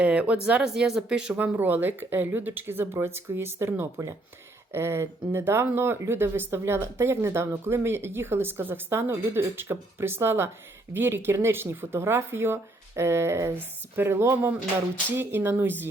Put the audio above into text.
От зараз я запишу вам ролик Людочки Забродської з Тернополя. Недавно Люда виставляла, та як недавно, коли ми їхали з Казахстану, Людочка прислала Вірі Керничній фотографію з переломом на руці і на нозі.